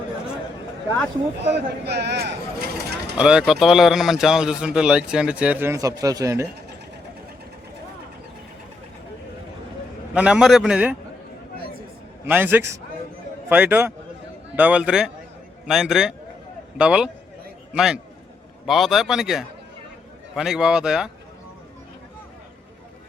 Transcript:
అలాగే కొత్త వాళ్ళు ఎవరైనా మన ఛానల్ చూస్తుంటే లైక్ చేయండి, షేర్ చేయండి, సబ్స్క్రైబ్ చేయండి. నా నెంబర్ చెప్పు నీది. 9652339399. బాగుతాయా పనికి? పనికి బాగుతాయా?